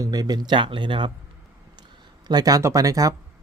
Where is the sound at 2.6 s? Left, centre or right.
Right.